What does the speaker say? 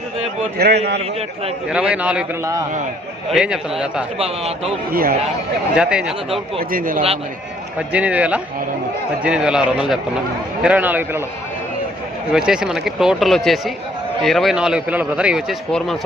24. 24 పిల్లలా? ఏం చెప్తున్నావు జత? జత ఏం చెప్తున్నావు? 18,600. 18,000, 18,600 చెప్తున్నాం. 24 పిల్లలు. ఇవి వచ్చేసి మనకి టోటల్ వచ్చేసి 24 పిల్లలు బ్రదర్. ఇవి వచ్చేసి 4 మంత్స్.